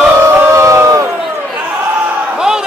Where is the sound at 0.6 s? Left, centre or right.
Right.